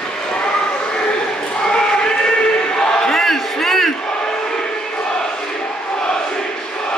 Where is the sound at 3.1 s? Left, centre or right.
Centre.